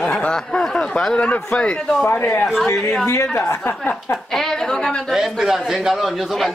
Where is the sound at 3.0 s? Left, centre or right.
Left.